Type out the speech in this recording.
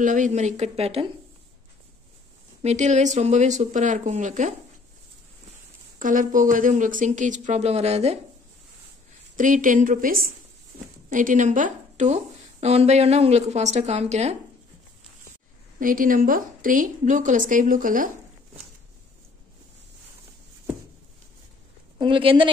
ஃபுல்லாகவே இது மாதிரி இக்கட் pattern. Material wise ரொம்பவே சூப்பராக இருக்கும் உங்களுக்கு. கலர் போகாது, உங்களுக்கு சிங்கேஜ் ப்ராப்ளம் வராது. 310 rupees. Nighty number 2. நான் ஒன் பை ஒன்னாக உங்களுக்கு ஃபாஸ்ட்டாக காமிக்கிறேன். Nighty number 3 blue colour, sky blue colour. உங்களுக்கு எந்த